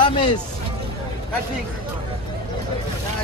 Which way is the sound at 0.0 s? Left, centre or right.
Centre.